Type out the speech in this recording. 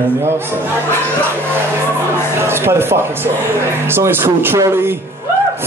In the arse. Just play the fucking song. The song is called Trolley.